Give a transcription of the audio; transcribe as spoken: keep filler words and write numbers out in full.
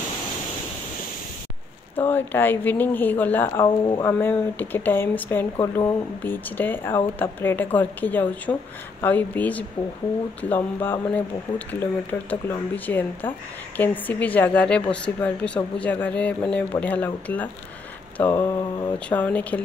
ତ ଏଇଟା ଇଭିନିଂ ହେଇଗଲା ଆଉ ଆମେ ଟିକେ ଟାଇମ୍ ସ୍ପେଣ୍ଡ କଲୁ ବିଚ୍ରେ, ଆଉ ତାପରେ ଏଇଟା ଘରକେ ଯାଉଛୁ। ଆଉ ଏଇ ବିଚ୍ ବହୁତ ଲମ୍ବା, ମାନେ ବହୁତ କିଲୋମିଟର ତକ ଲମ୍ବିଛି। ଏନ୍ତା କେନ୍ସି ବି ଜାଗାରେ ବସି ପାରବି, ସବୁ ଜାଗାରେ ମାନେ ବଢ଼ିଆ ଲାଗୁଥିଲା। ତ ଛୁଆମାନେ ଖେଲି।